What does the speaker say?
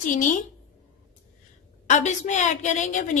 चीनी। अब इसमें ऐड करेंगे।